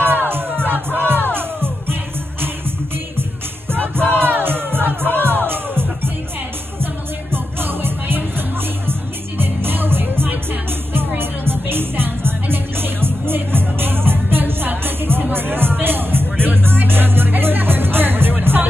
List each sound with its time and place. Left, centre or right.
0.0 s music: right
4.2 s music: right